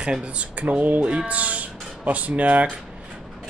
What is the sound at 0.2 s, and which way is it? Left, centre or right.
Speech, right.